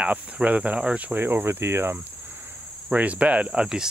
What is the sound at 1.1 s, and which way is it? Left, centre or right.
Speech, right.